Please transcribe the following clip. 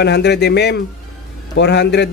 100 mm, 400.